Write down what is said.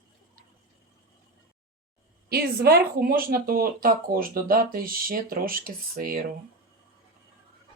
І зверху можна також додати ще трошки сиру.